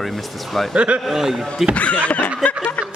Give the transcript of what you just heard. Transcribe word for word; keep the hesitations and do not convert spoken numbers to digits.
He missed his flight. Oh, you dickhead.